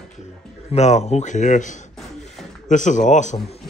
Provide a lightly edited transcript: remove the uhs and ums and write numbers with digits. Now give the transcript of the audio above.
No, who cares? This is awesome.